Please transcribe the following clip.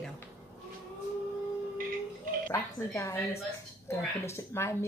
Broccoli, guys. Gonna finish up my meal.